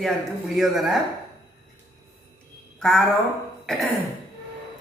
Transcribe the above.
இருக்குது புளியோதரை. காரம்.